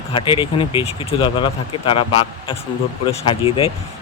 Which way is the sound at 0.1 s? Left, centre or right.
Centre.